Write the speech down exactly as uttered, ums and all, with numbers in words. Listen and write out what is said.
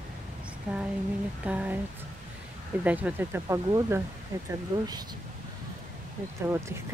Стаями летают. Видать, вот эта погода, это дождь, это вот их.